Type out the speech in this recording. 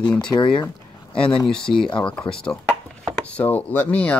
The interior, and then you see our crystal. So let me